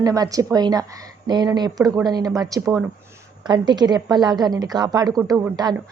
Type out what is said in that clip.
మర్చిపోయినా నేను ఎప్పుడు కూడా నిన్ను మర్చిపోను. కంటికి రెప్పలాగా నిన్ను కాపాడుకుంటూ ఉంటాను.